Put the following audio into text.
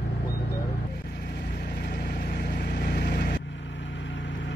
(no speech)